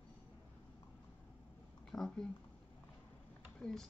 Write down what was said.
Copy, paste.